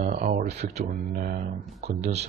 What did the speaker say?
Our effect on condenser.